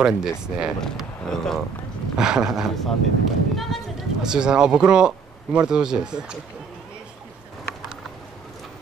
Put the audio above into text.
連ですね。うん。 83年って書いて。 83、あ、僕の生まれた年です。